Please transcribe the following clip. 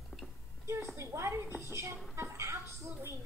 Seriously, why do these chests have absolutely